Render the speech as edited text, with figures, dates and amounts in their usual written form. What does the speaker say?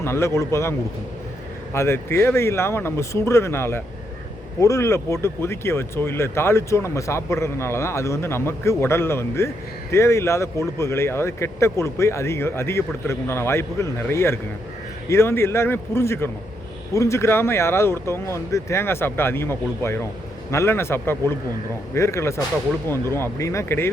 நல்ல கொழுப்பை தான் கொடுக்கும். அதை தேவையில்லாமல் நம்ம சுடுறதுனால, பொருளில் போட்டு கொதிக்க வச்சோ இல்லை தாளிச்சோ நம்ம சாப்பிட்றதுனால தான் அது வந்து நமக்கு உடலில் வந்து தேவையில்லாத கொழுப்புகளை, அதாவது கெட்ட கொழுப்பை அதிகப்படுத்துறதுக்கு உண்டான வாய்ப்புகள் நிறைய இருக்குங்க. இதை வந்து எல்லாருமே புரிஞ்சுக்கிறணும். புரிஞ்சுக்கிறாம யாராவது ஒருத்தவங்க வந்து தேங்காய் சாப்பிட்டா அதிகமாக கொழுப்பாயிரும், நல்லெண்ணெய் சாப்பிட்டா கொழுப்பு வந்துடும், வேர்க்கடலை சாப்பிட்டா கொழுப்பு வந்துடும் அப்படின்னா கிடையவே.